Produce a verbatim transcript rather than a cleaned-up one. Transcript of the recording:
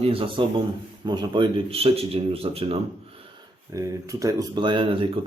Dzień za sobą, można powiedzieć trzeci dzień już zaczynam. Tutaj uzbrajania tej.